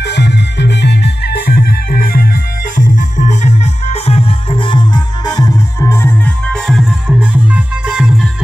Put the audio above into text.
(no speech)